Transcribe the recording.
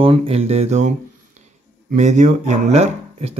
Con el dedo medio y anular.